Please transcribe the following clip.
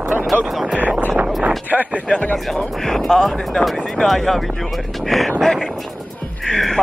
Turn the notice on. Turn the notice on. All the notice. You know how y'all be doing. Hey.